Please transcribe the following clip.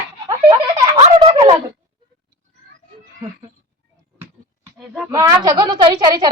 अरे डोक्याला लागलं. मग आमच्या गणूचा विचार विचार.